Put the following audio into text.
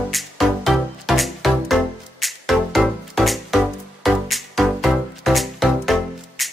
(no speech)